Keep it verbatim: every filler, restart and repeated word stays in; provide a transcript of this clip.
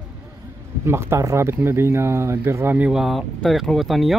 المقطع الرابط ما بين البرامي والطريق الوطنية.